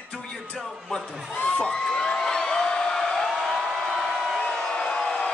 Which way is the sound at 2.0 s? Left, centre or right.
Centre.